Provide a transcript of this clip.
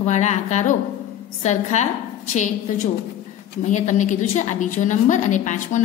વાળા આકારો સરખા છે. તો જુઓ, અહીંયા તમને કીધું છે, આ બીજો નંબર અને પાંચમો.